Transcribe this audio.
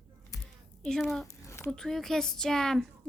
İnşallah kutuyu keseceğim.